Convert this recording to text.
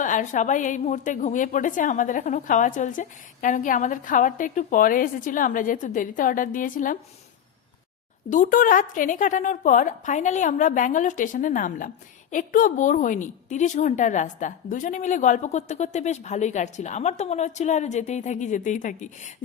আর সবাই এই মুহূর্তে ঘুমিয়ে পড়েছে, আমাদের এখনো খাওয়া চলছে, কেন কি আমাদের খাবারটা একটু পরে এসেছিল, আমরা যেহেতু দেরিতে অর্ডার দিয়েছিলাম। দুটো রাত ট্রেনে কাটানোর পর ফাইনালি আমরা ব্যাঙ্গালোর স্টেশনে নামলাম। একটুও বোর হয়নি, 30 ঘন্টার রাস্তা, দুজনে মিলে গল্প করতে করতে বেশ ভালোই কাটছিল। আমার তো মনে হচ্ছিল আর যেতেই থাকি যেতেই থাকি।